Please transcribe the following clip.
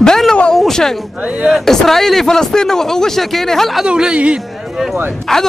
Beenna waa uu u sheegay. Israa'iil iyo Falastiinna wuxuu uga sheekeynay hal cadow leeyihiin.